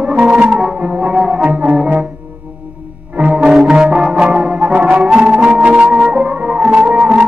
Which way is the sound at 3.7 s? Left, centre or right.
Centre.